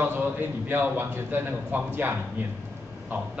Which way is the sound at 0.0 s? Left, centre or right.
Right.